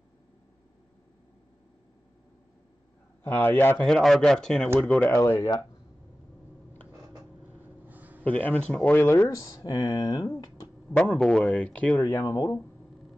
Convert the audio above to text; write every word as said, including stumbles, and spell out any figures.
Uh, yeah, if I hit autograph ten, it would go to L A, yeah. For the Edmonton Oilers and Bummer Boy, Kailer Yamamoto.